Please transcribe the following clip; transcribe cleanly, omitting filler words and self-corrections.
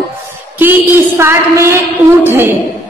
कि इस पाठ में ऊंट है।